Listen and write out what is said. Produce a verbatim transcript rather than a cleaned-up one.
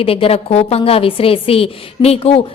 దగ్గర కోపంగా విసిరేసి, నీకు.